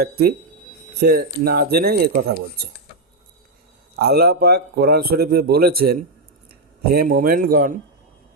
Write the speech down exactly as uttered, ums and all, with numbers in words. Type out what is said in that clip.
ব্যক্তি সে না জেনেই এ কথা বলছে। আল্লাহ পাক কোরআন শরীফে বলেছেন, হে মোমেনগণ।